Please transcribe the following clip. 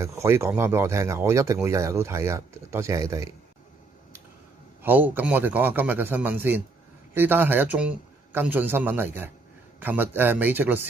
可以講翻俾我聽啊！我一定會日日都睇噶，多謝你哋。好，咁我哋講下今日嘅新聞先。呢單係一宗跟進新聞嚟嘅。琴日美籍律師。